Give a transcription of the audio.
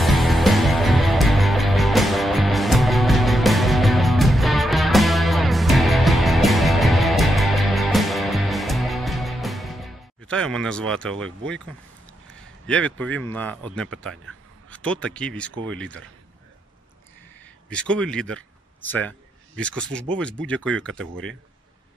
Вітаю, мене звати Олег Бойко. Я відповім на одне питання. Хто такий військовий лідер? Військовий лідер – це військовослужбовець будь-якої категорії,